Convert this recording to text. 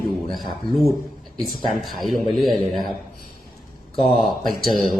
อยู่นะครับลูด Instagram ไถลงไปเรื่อยเลยนะครับ ก็ไปเจอ